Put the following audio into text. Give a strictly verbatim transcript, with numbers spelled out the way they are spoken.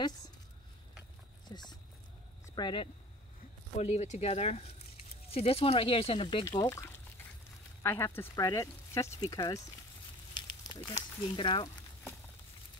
This, just spread it or leave it together. See, this one right here is in a big bulk. I have to spread it just because. So just yank it out.